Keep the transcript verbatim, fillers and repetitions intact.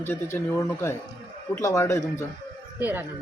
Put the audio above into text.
पंचायतीच्या निवडणूक आहे, कुठला वार्ड आहे तुमचा? तेरा नंबर.